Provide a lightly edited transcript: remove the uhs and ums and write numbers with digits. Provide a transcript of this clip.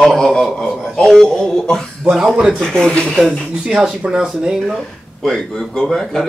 Oh. But I wanted to pause it because you see how she pronounced the name though? Wait, go back.